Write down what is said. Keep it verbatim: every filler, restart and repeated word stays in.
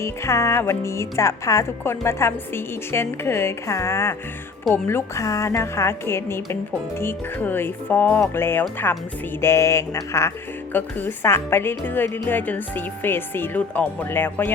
ค่ะ วันนี้จะพาทุกคนมาทำสีอีกเช่นเคยค่ะ ผมลูกค้านะคะ เคสนี้เป็นผมที่เคยฟอกแล้วทำสีแดงนะคะ ก็คือสระไปเรื่อยๆเรื่อยๆจนสีเฟดสีหลุดออกหมดแล้วก็ยัง